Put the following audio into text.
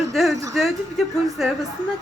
Dövdü dövdü, bir de polis arabasında.